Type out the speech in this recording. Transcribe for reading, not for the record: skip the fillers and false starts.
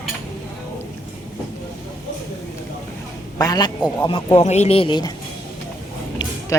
ปลาลักออก เอามากองเอเล่เลยนะ